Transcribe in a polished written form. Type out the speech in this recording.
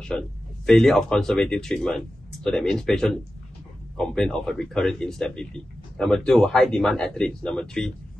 Failure of conservative treatment. So that means patient complain of a recurrent instability. Number two, high demand athletes. Number three,